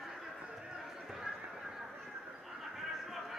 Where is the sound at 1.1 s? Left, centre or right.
Centre.